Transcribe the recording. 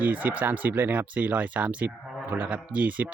20 30 เลยนะครับ 430 พุ้นละครับ 20